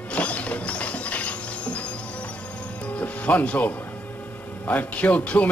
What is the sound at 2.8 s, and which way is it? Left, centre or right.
Music, left.